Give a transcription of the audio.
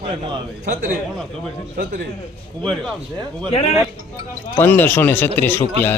36, 36. 1536 રૂપિયા.